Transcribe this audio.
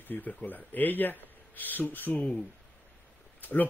Distrito escolar. Ella, lo